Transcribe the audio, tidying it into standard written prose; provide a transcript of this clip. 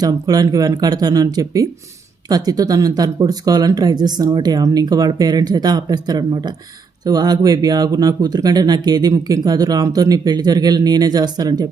చంపుకోవడానికి వెనకాడతాను అని చెప్పి కత్తితో తనను తను పొడుచుకోవాలని ట్రై చేస్తాను అనమాట యామిని. ఇంకా వాళ్ళ పేరెంట్స్ అయితే ఆపేస్తారనమాట. సో ఆగు బేబీ ఆగు, నా కూతురు కంటే నాకు ఏది ముఖ్యం కాదు, రామ్తో నీ పెళ్లి జరిగేలా నేనే చేస్తానని చెప్పి.